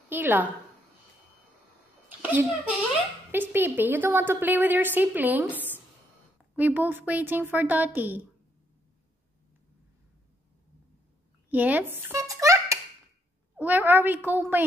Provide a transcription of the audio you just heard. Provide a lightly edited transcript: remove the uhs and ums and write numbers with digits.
Ila. Miss Baby, you don't want to play with your siblings? We both waiting for Daddy. Yes? Where are we going?